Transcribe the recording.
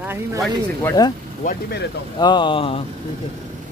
गुवाहाटी से, गुवाहाटी में रहता हूँ। हाँ, ठीक है।